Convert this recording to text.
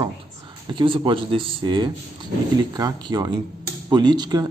Pronto. Aqui você pode descer e clicar aqui, ó, em política.